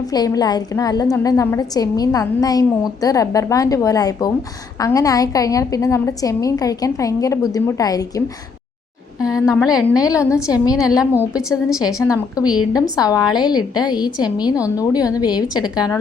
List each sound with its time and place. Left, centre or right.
0.1 s a woman's voice: centre
9.2 s a woman's voice: centre
9.9 s a woman's voice: centre
11.0 s a woman's voice: centre
12.0 s a woman's voice: centre